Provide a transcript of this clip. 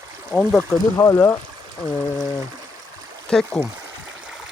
10 dakikadır hala tek kum.